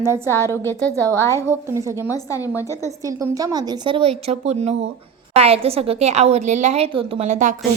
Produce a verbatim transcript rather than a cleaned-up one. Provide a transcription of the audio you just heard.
आरोग्याचा जावं. I hope तुम्ही सगळे मस्त आणि मजेत असतील. तुमच्या मनातील सर्व इच्छा पूर्ण हो. बाहेरचं सगळं काही आवरलेलं आहे, तो तुम्हाला दाखव.